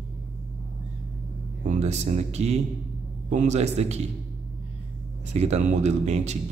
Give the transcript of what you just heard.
Vamos descendo aqui. Vamos usar esse daqui. Esse aqui tá no modelo bem antigo.